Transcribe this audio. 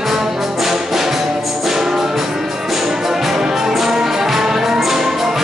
(no speech)